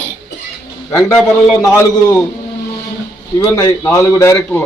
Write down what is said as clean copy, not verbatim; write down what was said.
వెంకటాపురంలో 4 ఇవి ఉన్నాయి, 4 డైరెక్టర్లు.